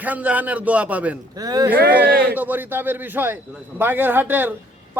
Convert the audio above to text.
খান জাহানের দোয়া পাবেন। পরিতাপের বিষয়, বাগেরহাটের।